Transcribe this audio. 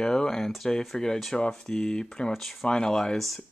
And today I figured I'd show off the pretty much finalized